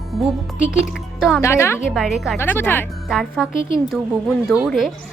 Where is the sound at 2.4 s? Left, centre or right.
Centre.